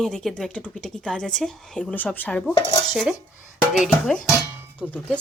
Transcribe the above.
এদিকে দু একটা টুকিটাকি কাজ আছে, এগুলো সব সারবো, সেরে রেডি হয়ে তুলতুলকে।